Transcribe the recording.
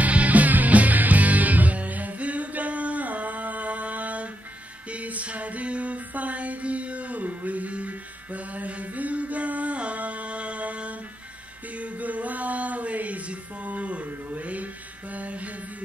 Where have you gone? It's hard to find you here. Where have you gone? You go always far away. Where have you